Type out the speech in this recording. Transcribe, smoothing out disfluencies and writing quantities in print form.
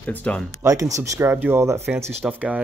It's done. Like and subscribe, do all that fancy stuff, guys.